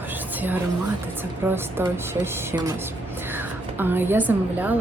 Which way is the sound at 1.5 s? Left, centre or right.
Centre.